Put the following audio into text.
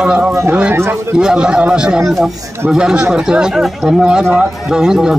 हुए, ये अल्लाह ताला से हम गुजारिश करते हैं। धन्यवाद। जय हिंद, जय।